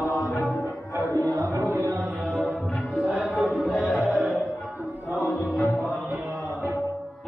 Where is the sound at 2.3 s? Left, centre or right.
Left.